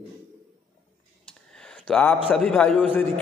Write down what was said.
तो आप सभी भाइयों से।